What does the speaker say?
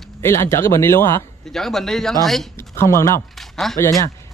Ý là anh chở cái bình đi luôn hả? Thì chở cái bình đi cho nó thấy. Không cần đâu. Hả? Bây giờ nha.